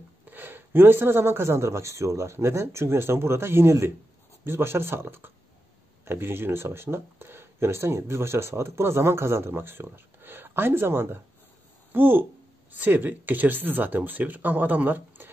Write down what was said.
Yunanistan'a zaman kazandırmak istiyorlar. Neden? Çünkü Yunanistan burada yenildi. Biz başarı sağladık. Yani Birinci Yunan Savaşı'nda Yunanistan yenildi. Biz başarı sağladık. Buna zaman kazandırmak istiyorlar. Aynı zamanda bu Sevri geçersiz zaten bu Sevr ama adamlar